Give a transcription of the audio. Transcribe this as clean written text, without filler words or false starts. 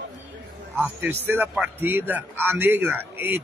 A terceira partida, a negra.